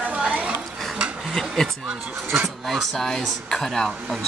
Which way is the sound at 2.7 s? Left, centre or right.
Centre.